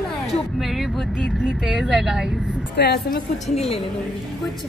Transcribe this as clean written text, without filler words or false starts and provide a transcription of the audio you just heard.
चुप, मेरी बुद्धि इतनी तेज है गाइस। इसको ऐसे मैं कुछ नहीं लेने दूंगी, कुछ।